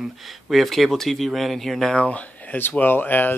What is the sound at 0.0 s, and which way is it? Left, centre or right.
Speech, centre.